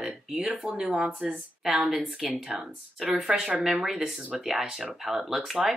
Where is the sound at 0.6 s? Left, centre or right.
Right; by 3.2 s centre.